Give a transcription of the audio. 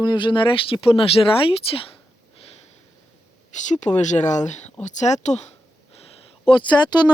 Вони вже нарешті понажираються. Всю повижирали. Оце то.